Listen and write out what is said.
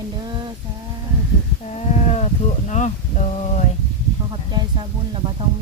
เด้อสาธุ สาธุเนาะโดย ขอขอบใจสาบุญและบ่ทอง